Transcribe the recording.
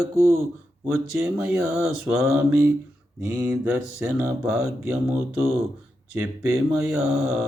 వచ్చేమయా స్వామి, నీ దర్శన భాగ్యముతో చెప్పేమయా.